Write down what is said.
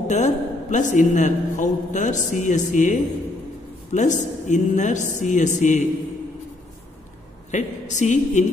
Outer plus inner, outer CSA plus inner CSA, right? See, in